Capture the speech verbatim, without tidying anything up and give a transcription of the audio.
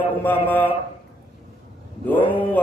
Umama don.